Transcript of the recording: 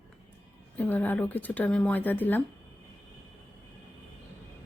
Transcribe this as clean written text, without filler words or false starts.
এবার আরও কিছুটা আমি ময়দা দিলাম।